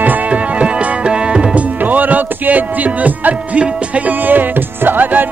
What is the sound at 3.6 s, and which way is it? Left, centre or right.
Speech, right.